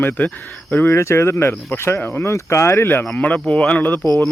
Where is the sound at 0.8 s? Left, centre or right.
Left.